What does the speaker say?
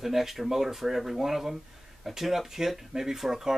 An extra motor for every one of them. A tune-up kit, maybe for a car.